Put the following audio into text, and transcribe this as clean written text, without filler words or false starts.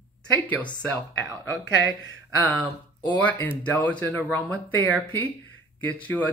Take yourself out, okay? Or indulge in aromatherapy. Get you a